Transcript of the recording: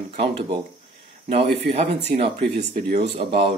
Uncountable. Now, if you haven't seen our previous videos about